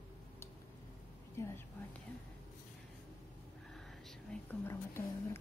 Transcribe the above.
Jelas banget ya. Assalamualaikum warahmatullahi wabarakatuh.